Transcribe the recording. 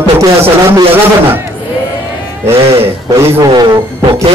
Pokea salamu ya gavana. Kwa hivyo mpokee.